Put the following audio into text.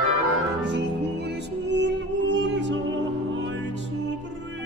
Such uns um unser Heil zu bringen.